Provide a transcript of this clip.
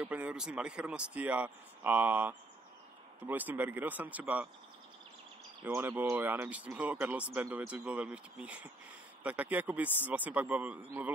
Úplně různý malichernosti a to bylo i s tím Bear Gryllsem třeba, jo, nebo já nevím, když jsem mluvil o Carlos Bandovi, což bylo velmi vtipný, tak taky jako bys vlastně pak mluvil.